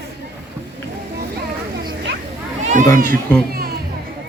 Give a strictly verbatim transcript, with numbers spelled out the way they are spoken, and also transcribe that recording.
প্রধান শিক্ষক।